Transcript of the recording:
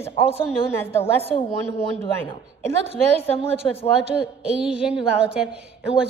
Is also known as the lesser one-horned rhino. It looks very similar to its larger Asian relative and was